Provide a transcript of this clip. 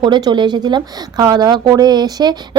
করে চলে এসেছিলাম। খাওয়া দাওয়া করে এসে।